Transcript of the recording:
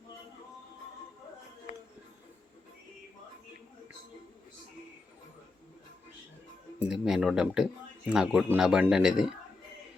ఇది main road అంటే నా బండి అండి ఇది.